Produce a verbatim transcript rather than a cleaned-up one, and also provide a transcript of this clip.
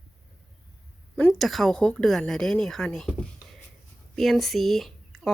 มันจะเข้าหกเดือนแล้วเด้นี่ค่ะนี่ เปลี่ยนสี